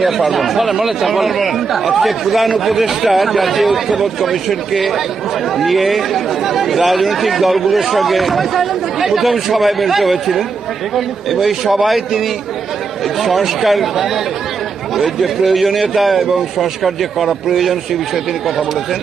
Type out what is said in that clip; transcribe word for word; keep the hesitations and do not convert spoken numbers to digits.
পারবো না। বলেন বলেন স্যার, বলেন। আজকে প্রধান উপদেষ্টা জাতীয় ঐক্যমত কমিশনকে নিয়ে রাজনৈতিক দলগুলোর সঙ্গে প্রথম সভায় মিলিত হয়েছিলেন এবং এই সভায় তিনি সংস্কার যে প্রয়োজনীয়তা এবং সংস্কার যে করা প্রয়োজন সে বিষয়ে তিনি কথা বলেছেন।